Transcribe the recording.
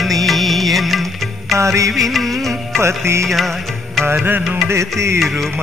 നീയൻ അറിവിൻ പതിയായി ഹരനുടെ.